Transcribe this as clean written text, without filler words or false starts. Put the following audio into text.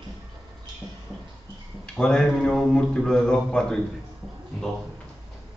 ¿Cuál es el mínimo múltiplo de 2, 4 y 3? 12.